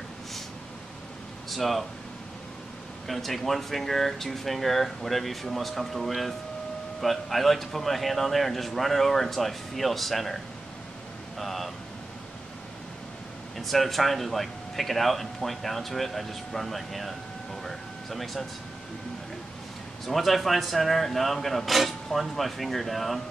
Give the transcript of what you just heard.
So, I'm going to take one finger, two finger, whatever you feel most comfortable with. But I like to put my hand on there and just run it over until I feel center. Instead of trying to like pick it out and point down to it, I just run my hand over. Does that make sense? Okay. So once I find center, now I'm going to just plunge my finger down.